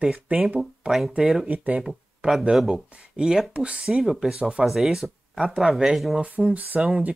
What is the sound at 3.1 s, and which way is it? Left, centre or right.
Speech, centre.